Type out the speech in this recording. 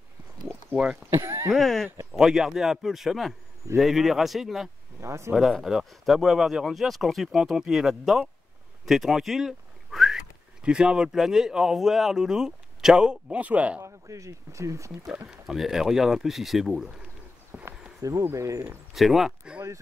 Ouais. Ouais. Regardez un peu le chemin. Vous avez vu les racines là? Les racines. Voilà, alors t'as beau avoir des rangers, quand tu prends ton pied là-dedans, t'es tranquille, tu fais un vol plané, au revoir loulou, ciao, bonsoir. Après, tu ne finis pas. Non mais regarde un peu si c'est beau là. C'est beau, mais... C'est loin.